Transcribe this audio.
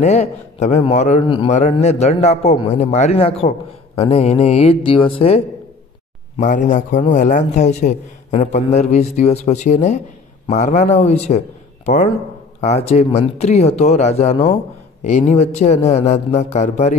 તમે મરણને દંડ આપો, એને મારી નાખો. અને એને એ જ દિવસે મારી નાખવાનું એલાન થાય છે અને 15-20 દિવસ પછી એને મારવાના હોય છે. પણ આ જે મંત્રી હતો રાજાનો, એની વચ્ચે અને અનાજના કારભારી.